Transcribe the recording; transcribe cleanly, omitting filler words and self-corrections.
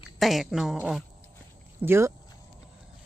แตกหน่อออก เยอะ